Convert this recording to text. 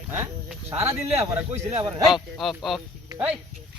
হ্যাঁ, সারাদিন লে আবার কইছিলে আবার। Off off off. এই।